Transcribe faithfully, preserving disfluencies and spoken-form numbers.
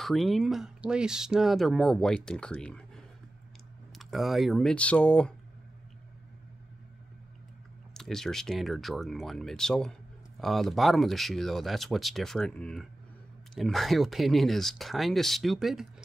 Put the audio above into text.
Cream lace? No, they're more white than cream. Uh, your midsole is your standard Jordan one midsole. Uh, the bottom of the shoe, though, that's what's different, and in my opinion is kind of stupid.